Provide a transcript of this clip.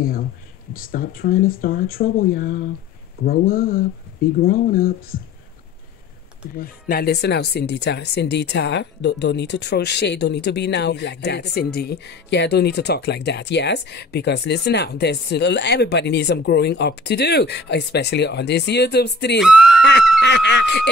Now, stop trying to start trouble, y'all. Grow up. Be grown-ups. Now listen now, Cindita. Cindita, don't need to throw shade. Don't need to be now like that, Cindy. Yeah, don't need to talk like that. Yes, because listen now, there's everybody needs some growing up to do, especially on this YouTube street.